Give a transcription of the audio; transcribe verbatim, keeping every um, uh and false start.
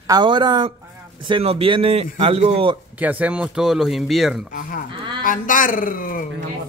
Ahora se nos viene algo que hacemos todos los inviernos. Ajá. Andar.